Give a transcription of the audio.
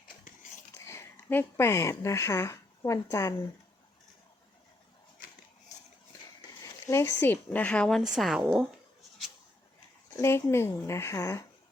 เลข 8 นะคะ วันจันทร์ เลข 10 นะคะ วันเสาร์ เลข 1 นะคะ